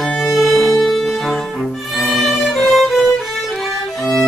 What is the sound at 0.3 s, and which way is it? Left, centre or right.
Music, centre.